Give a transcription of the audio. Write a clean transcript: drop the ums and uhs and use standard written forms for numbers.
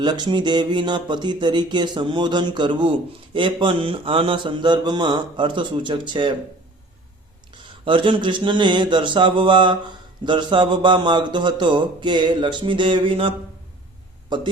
લક્ષ્મી દેવીના પતિ તરીકે સંબોધન કરવું એ પણ આના સંદર્ભમાં અર્થસૂચક છે. અર્જુન કૃષ્ણને દર્શાવવા માગતો હતો કે લક્ષ્મીદેવીના પતિ.